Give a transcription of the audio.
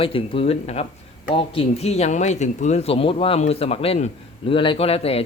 ไม่ถึงพื้นนะครับพอกิ่งที่ยังไม่ถึงพื้นสมมุติว่ามือสมัครเล่น หรืออะไรก็แล้วแต่